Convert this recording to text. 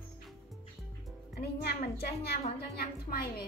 អានេះញ៉ាំមិនចេះញ៉ាំហ្មងចង់ញ៉ាំថ្មីមែន។